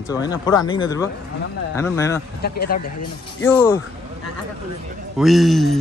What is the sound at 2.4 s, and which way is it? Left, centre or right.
Speech, left.